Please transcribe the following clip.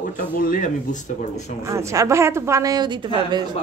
ওটা বললেই আমি বুঝতে পারবো, সমস্যা নেই। আচ্ছা, আর ভাইয়া তো বানায়ও দিতে পারবে।